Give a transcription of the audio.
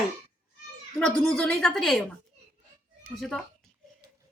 তোমরা দুজনেই তাড়াতাড়ি আইও না, বুঝছো তো?